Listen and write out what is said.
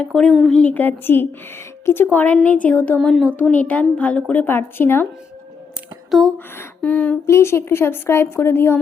করে উনুন লিখাচ্ছি। কিছু করার নেই, যেহেতু আমার নতুন, এটা আমি ভালো করে পারছি না। তো প্লিজ একটু সাবস্ক্রাইব করে দিও।